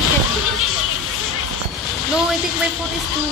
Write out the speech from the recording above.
No, I think my phone is too